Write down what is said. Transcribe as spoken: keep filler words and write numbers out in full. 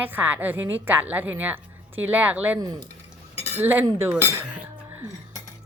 ขาดเออทีนี้กัดแล้วทีเนี้ย ทีแรกเล่น เล่นดูด